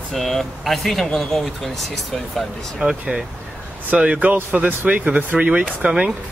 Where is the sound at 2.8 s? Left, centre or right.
Centre.